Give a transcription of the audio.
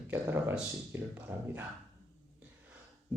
깨달아갈 수 있기를 바랍니다.